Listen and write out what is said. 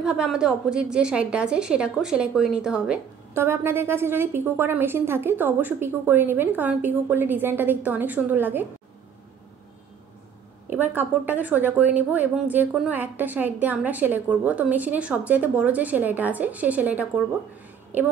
এভাবে আমাদের অপোজিট যে সাইডটা আছে সেটাকেও সেলাই করে নিতে হবে। তবে আপনাদের কাছে যদি পিকো করা মেশিন থাকে তো অবশ্যই পিকো করে নেবেন, কারণ পিকো করলে ডিজাইনটা দেখতে অনেক সুন্দর লাগে। এবার কাপড়টাকে সোজা করে নিব এবং যে কোনো একটা সাইড দিয়ে আমরা সেলাই করব। তো মেশিনের সবচাইতে বড় যে সেলাইটা আছে সেই সেলাইটা করব এবং